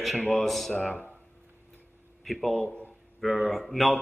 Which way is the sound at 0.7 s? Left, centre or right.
Left.